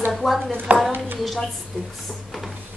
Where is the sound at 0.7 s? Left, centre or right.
Right.